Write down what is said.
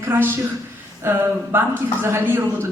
Найкращих банків взагалі роботодавців.